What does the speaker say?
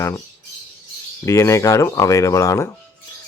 DNA കാർഡും available ആണ്.